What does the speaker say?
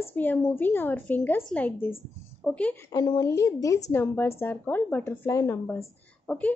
We are moving our fingers like this. Okay, and only these numbers are called butterfly numbers. Okay.